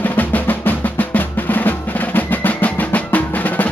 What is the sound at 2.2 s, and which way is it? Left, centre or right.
Music, left.